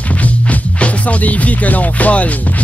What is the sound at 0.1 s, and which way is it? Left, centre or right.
Music, left.